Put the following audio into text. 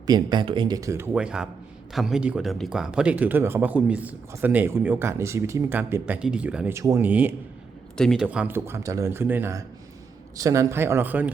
เปลี่ยนแปลงตัวเองเด็กถือถ้วยครับทำให้ดีกว่าเดิมดีกว่า เพราะเด็กถือถ้วยหมายความว่าคุณมีเสน่ห์คุณมีโอกาสในชีวิตที่มีการเปลี่ยนแปลงที่ดีอยู่แล้วในช่วงนี้ จะมีแต่ความสุขความเจริญขึ้นด้วยนะ ฉะนั้นไพ่ Oracle